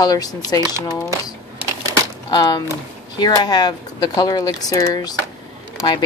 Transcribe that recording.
Colorsensationals. Here I have the Color Elixirs, my